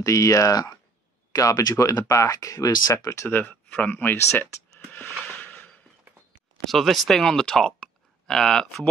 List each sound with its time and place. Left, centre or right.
0.0 s speech: left
3.3 s speech: left
5.4 s a sound: left
6.7 s speech: centre